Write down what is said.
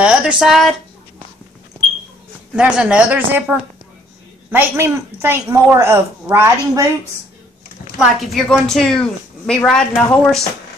The other side, there's another zipper. Make me think more of riding boots. Like if you're going to be riding a horse.